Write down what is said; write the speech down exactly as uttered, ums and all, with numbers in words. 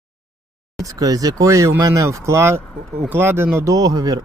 З якої в мене вкла... укладено договір.